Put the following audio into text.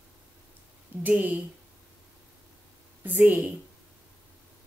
D, Z.